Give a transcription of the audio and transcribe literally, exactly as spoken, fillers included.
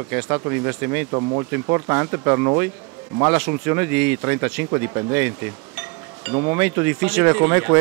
Che è stato un investimento molto importante per noi, ma l'assunzione di trentacinque dipendenti. In un momento difficile come questo.